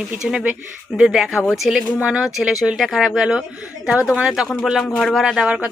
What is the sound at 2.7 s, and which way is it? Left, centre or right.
Speech, centre.